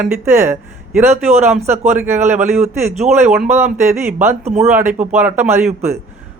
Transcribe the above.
கண்டித்து 21 அம்ச கோரிக்கைகளை வலியுறுத்தி ஜூலை 9ஆம் தேதி பந்த் முழு அடைப்பு போராட்டம் அறிவிப்பு.